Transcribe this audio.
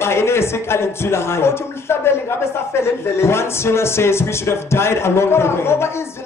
E ne e se ka lentswe la hae. Uthi umhlabeli ngabe safela endleleni. One singer says we should have died along the way. Kodwa ngoba izwi.